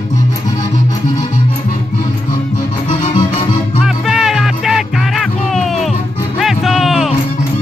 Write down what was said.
¡Apérate, carajo! ¡Eso!